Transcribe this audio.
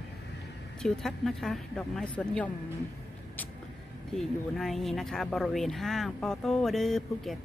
ทิวทัศน์นะคะ ดอกไม้สวนหย่อม ที่อยู่ในนะคะ บริเวณห้างปอโต้เดอภูเก็ต